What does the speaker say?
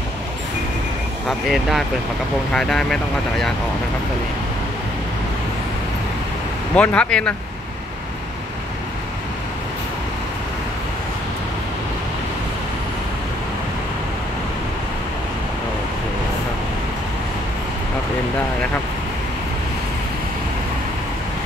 พับเอนได้เปิดฝากระโปรงท้ายได้ไม่ต้องเอาจักรยานออกนะครับตัวนี้ บนพับเอนนะ โอเคนะครับ พับเอนได้นะครับ